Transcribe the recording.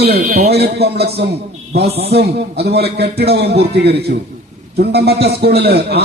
Toilet കോംപ്ലക്സും ബസ്സും അതുപോലെ കെട്ടിടവും പൂർത്തീകരിച്ചു. ചുണ്ടമ്പറ്റ സ്കൂളില്